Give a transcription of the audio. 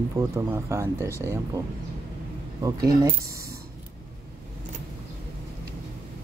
Po ito mga ka-hunters. Ayan po. Okay, next.